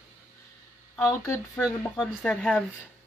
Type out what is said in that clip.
All good for the moms that have